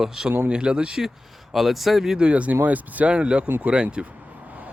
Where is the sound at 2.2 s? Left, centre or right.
Right.